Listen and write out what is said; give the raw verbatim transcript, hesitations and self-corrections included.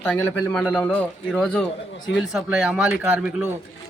తంగళ్ళపల్లి మండలంలో ఈరోజు civil supply హమాలీ కార్మికులు.